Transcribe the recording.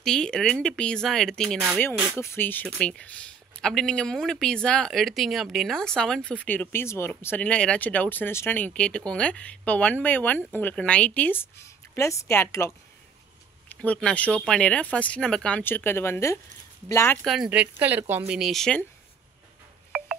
ரெண்டு பீஸா எடுத்தீங்கன்னாவே உங்களுக்கு free shipping. அப்படி நீங்கள் மூணு பீஸா எடுத்தீங்க அப்படின்னா 750 ருபீஸ் வரும், சரிங்களா? ஏதாச்சும் டவுட்ஸ் இருந்துச்சுன்னா நீங்கள் கேட்டுக்கோங்க. இப்போ one by one உங்களுக்கு nighties plus catalogue உங்களுக்கு நான் ஷோ பண்ணிடுறேன். ஃபஸ்ட்டு நம்ம காமிச்சிருக்கிறது வந்து Black and red colour combination.